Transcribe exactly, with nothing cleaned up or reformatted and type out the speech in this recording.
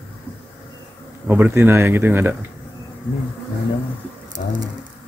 Oh, berarti nah yang itu yang ada. Ini yang ada. Ah.